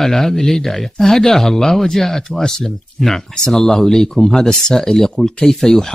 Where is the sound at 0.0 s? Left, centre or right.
Centre.